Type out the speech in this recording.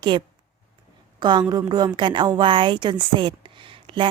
เก็บ กองรวมๆกันเอาไว้จนเสร็จ และ